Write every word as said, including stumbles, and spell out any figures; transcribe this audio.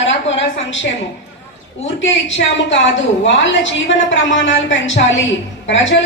అరాకొర సంక్షేమం ఊరికే ఇచ్చాము కాదు, వాళ్ళ జీవన ప్రమాణాలు పెంచాలి ప్రజలు.